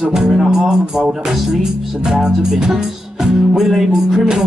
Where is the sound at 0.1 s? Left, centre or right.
Centre.